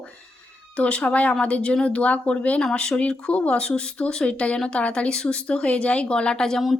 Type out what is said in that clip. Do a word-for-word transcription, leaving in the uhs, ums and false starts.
তো সবাই আমাদের জন্য দোয়া করবেন। আমার শরীর খুব অসুস্থ, শরীরটা যেন তাড়াতাড়ি সুস্থ হয়ে যায়, গলাটা যেমন।